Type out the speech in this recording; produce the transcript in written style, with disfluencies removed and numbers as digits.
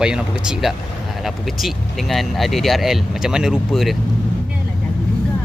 Payung lampu kecil pula. Lampu kecil dengan ada DRL. Macam mana rupa dia? Kenalah jaga juga.